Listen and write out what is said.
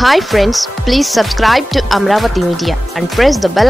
Hi friends, please subscribe to Amravati Media and press the bell